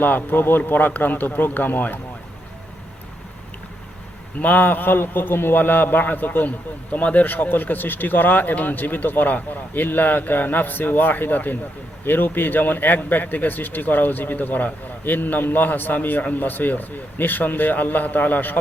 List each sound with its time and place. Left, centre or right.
0.0 s a man's voice: left
4.4 s a man's voice: left